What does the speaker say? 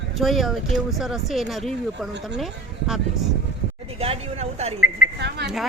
જોઈએ હવે કેવું સરસ છે, એના રિવ્યૂ પણ હું તમને આપીશ. બધી ગાડીઓના ઉતારી લેજે.